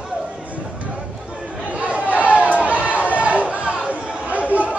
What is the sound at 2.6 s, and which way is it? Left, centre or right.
Run, right.